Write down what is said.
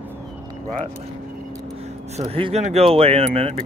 Right? So he's gonna go away in a minute.